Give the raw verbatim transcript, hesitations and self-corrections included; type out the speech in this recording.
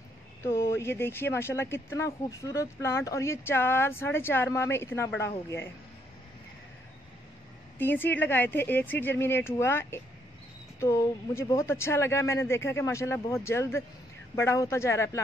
तो ये देखिए माशाल्लाह कितना खूबसूरत प्लांट, और ये चार साढ़े चार माह में इतना बड़ा हो गया है। तीन सीड लगाए थे, एक सीड जर्मिनेट हुआ, तो मुझे बहुत अच्छा लगा। मैंने देखा कि माशाल्लाह बहुत जल्द बड़ा होता जा रहा है प्लांट।